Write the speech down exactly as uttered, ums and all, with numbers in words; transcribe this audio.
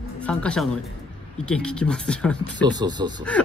参加者の意見聞きますなんて。そうそうそうそう。